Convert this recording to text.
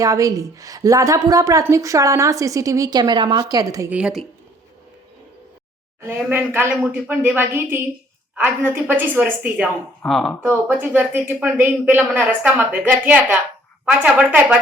આવેલી લાધાપુરા પ્રાથમિક શાળાના સીસીટીવી કેમેરામાં કેદ થઈ ગઈ હતી. એટલે મેં કાલે હું ટીપણ દેવા ગઈ હતી. આજ નથી, 25 વર્ષથી જાઉં. તો 25 વર્ષથી ટીપણ દઈને પેલા મને રસ્તામાં ભેગા થયા હતા, પાછા વળતા.